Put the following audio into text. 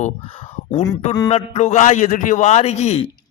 ఉంటున్నట్లుగా ఎదుటి వారికి.